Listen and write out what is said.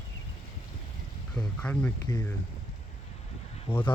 그 갈매길.